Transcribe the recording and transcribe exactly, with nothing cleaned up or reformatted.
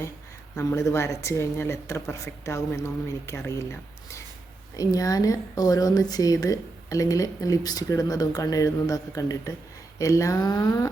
നമ്മളിത് വരച്ച് കഴിഞ്ഞാൽ എത്ര പെർഫെക്റ്റ് ആകുമെന്നൊന്നും എനിക്കറിയില്ല. ഞാൻ ഓരോന്ന് ചെയ്ത് അല്ലെങ്കിൽ ലിപ്സ്റ്റിക് ഇടുന്നതും കണ്ണെഴുതുന്നതൊക്കെ കണ്ടിട്ട് എല്ലാ.